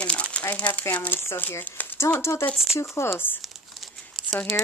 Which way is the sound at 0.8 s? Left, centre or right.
Left.